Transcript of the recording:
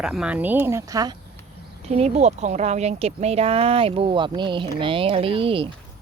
ประมาณนี้นะคะ ทีนี้บวบของเรายังเก็บไม่ได้บวบนี่เห็นไหมอลี่